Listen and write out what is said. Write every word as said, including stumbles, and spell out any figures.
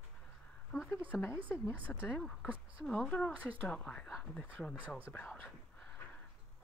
And I think it's amazing, yes I do, because some older horses don't like that when they throw themselves about.